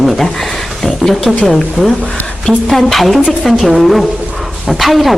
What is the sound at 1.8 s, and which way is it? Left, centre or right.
Speech, right.